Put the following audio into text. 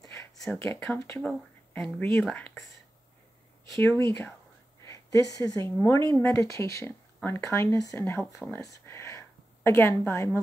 So get comfortable and relax. Here we go. This is a morning meditation on kindness and helpfulness, again by